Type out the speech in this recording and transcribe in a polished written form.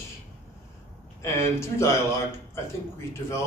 And through dialogue, I think we developed.